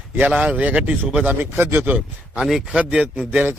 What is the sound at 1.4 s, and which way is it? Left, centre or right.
Speech, right.